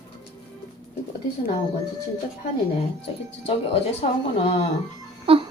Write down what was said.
이거 어디서 나온 건지 진짜 판이네. 저기 어제 사온 거는.